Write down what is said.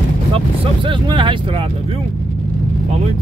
Só pra vocês não errar a estrada, viu? Falou.